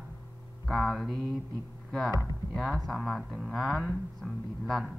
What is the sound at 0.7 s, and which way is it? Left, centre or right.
Speech, centre.